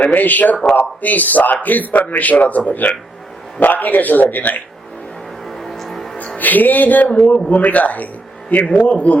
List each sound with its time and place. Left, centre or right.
0.0 s a man's voice: left
5.5 s a sound: centre
6.4 s a man's voice: left